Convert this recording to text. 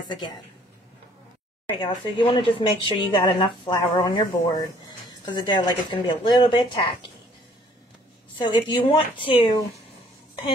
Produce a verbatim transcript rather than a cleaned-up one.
Again. All right, y'all, so you wanna just make sure you got enough flour on your board because the dough, like, it's gonna be a little bit tacky. So if you want to